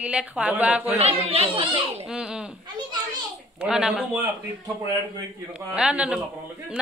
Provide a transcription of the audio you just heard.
খোৱা বোৱা কৰি। মই আতিথ্য পৰায়ণ কৰি কেনেকুৱা আপোনালোকে।